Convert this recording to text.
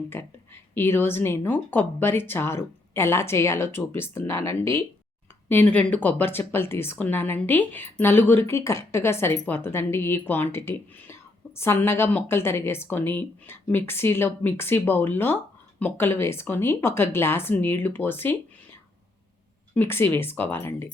వెంకట్. ఈరోజు నేను కొబ్బరి చారు ఎలా చేయాలో చూపిస్తున్నానండి. నేను 2 కొబ్బరి చిప్పలు తీసుకున్నానండి. నలుగురికి కరెక్ట్గా సరిపోతుందండి ఈ క్వాంటిటీ. సన్నగా ముక్కలు తరిగేసుకొని మిక్సీ బౌల్లో ముక్కలు వేసుకొని ఒక గ్లాసు నీళ్లు పోసి మిక్సీ వేసుకోవాలండి.